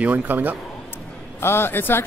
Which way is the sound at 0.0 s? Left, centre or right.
Right.